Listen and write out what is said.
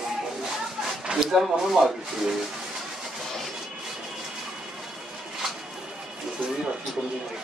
Tam mamy marki.